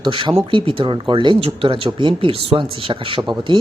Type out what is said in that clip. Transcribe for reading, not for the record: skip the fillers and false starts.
সামগ্রী বিতরণ করলেন যুক্তরাজ্য বিএনপির সোয়ানসি শাখার সভাপতি।